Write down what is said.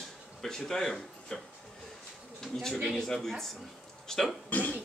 Пачытаю, каб нічога не забыцца. Што?